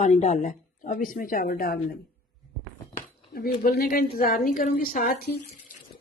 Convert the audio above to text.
पानी डालना है। तो अब इसमें चावल डालने लगी। अभी उबलने का इंतजार नहीं करूंगी, साथ ही।